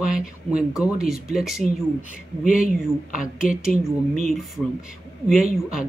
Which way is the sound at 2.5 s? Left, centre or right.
Left.